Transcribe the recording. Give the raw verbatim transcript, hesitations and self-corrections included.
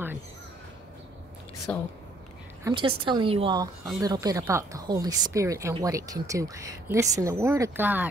So I'm just telling you all a little bit about the Holy Spirit and what it can do. Listen, the Word of God.